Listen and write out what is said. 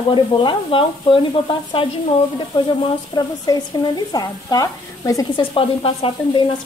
Agora eu vou lavar o pano e vou passar de novo e depois eu mostro pra vocês finalizado, tá? Mas aqui vocês podem passar também nas